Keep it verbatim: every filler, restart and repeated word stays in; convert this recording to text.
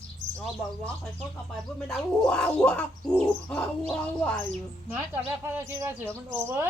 อ๋อบอกว่าใครเข้าไปปุ๊บไม่ดังว้าวว้าวว้าวว้าวว้าวอยู่ นะตอนแรกเขาก็คิดว่าเสือมันโอเวอร์